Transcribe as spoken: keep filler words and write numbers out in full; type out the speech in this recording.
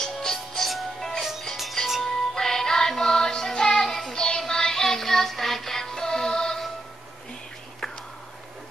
When I watch the tennis game, my head goes back and forth. Very good.